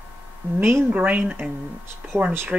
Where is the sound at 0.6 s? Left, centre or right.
Right.